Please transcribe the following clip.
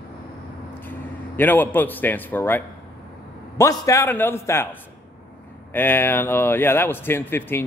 You know what BOAT stands for, right? Bust out another 1,000. And yeah, that was 10, 15